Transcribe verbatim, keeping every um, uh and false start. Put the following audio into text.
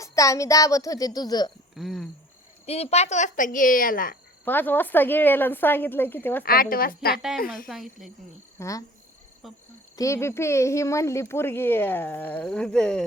वाजता मी दाबत होते तुझं. हम्म. तिने पाच वाजता गे याला. पाच वाजता गेलेला आणि सांगितलं किती वाजता? आठ वाजता. ह्या टायमाला सांगितलंय तिने. हा. पप्पा. ती बी पी ही म्हणली पोरगी अं, ते.